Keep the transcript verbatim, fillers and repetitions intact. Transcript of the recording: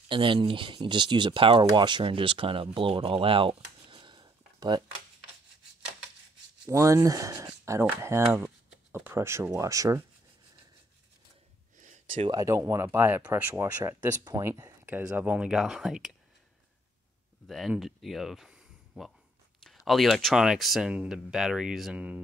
And then you just use a power washer and just kind of blow it all out. But one, I don't have a pressure washer. Two, I don't want to buy a pressure washer at this point because I've only got like the end, you know, well, all the electronics and the batteries and